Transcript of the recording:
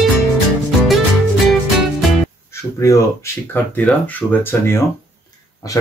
সুপ্রিয় শিক্ষার্থীরা, শুভেচ্ছা নিও। আশা